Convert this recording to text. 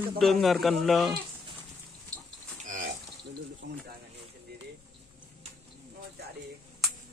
Dengarkanlah.